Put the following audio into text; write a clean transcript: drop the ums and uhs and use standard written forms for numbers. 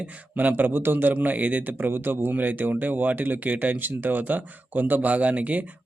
మన ప్రభుత్వం తరపున ఏదైతే ప్రభుత్వ భూములు అయితే ఉంటాయో వాటిలో కేటాయించిన తర్వాత కొంత భాగానికి.